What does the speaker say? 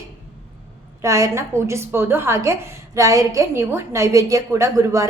ರಾಯರನ್ನ ಪೂಜಿಸ್ಬೋದು. ಹಾಗೆ ರಾಯರಿಗೆ ನೀವು ನೈವೇದ್ಯ ಕೂಡ ಗುರುವಾರ.